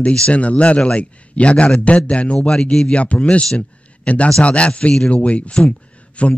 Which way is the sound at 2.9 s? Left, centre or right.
Left.